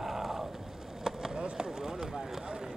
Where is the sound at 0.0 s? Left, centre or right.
Centre.